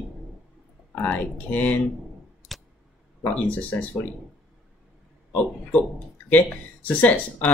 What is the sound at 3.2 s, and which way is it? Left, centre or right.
Speech, centre.